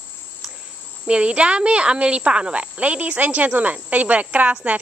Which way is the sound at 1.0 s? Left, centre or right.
Centre.